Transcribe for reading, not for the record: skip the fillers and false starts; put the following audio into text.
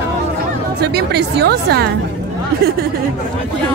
Soy bien preciosa.